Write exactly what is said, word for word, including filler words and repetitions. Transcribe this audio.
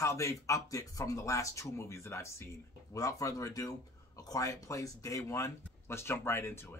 How they've upped it from the last two movies that I've seen. Without further ado, A Quiet Place Day One. Let's jump right into it.